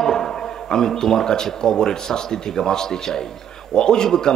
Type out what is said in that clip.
আমি তোমার কাছে কবরের শাস্তি থেকে বাঁচতে চাই। ওয়া।